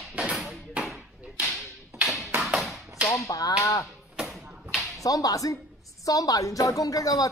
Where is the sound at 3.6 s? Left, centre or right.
Left.